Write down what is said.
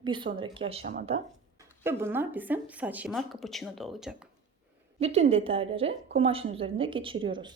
Bir sonraki aşamada ve bunlar bizim saç cappuccino'da olacak. Bütün detayları kumaşın üzerinde geçiriyoruz.